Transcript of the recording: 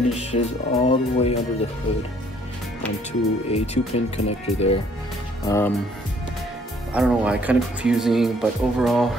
Finishes all the way under the hood onto a 2-pin connector there. I don't know why, kind of confusing, but overall,